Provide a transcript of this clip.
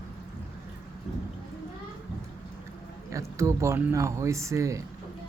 এত বন্যা হয়েছে।